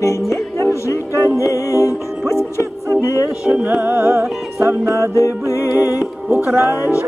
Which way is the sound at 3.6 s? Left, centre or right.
Right.